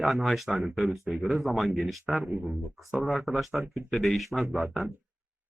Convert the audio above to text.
Yani Einstein'ın teorisine göre zaman genişler, uzunluk kısalır arkadaşlar. Kütle değişmez zaten.